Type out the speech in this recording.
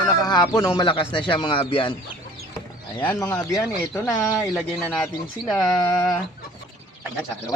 Nakahapon, oh, malakas na siya mga abyan. Ayan mga abyan, ito na. Ilagay na natin sila. Ayan, sa dalawa.